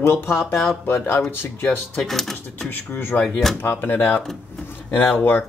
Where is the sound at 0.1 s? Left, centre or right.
Left.